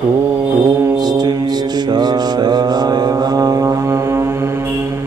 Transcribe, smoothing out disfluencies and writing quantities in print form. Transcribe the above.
Om Sri Sai Ram.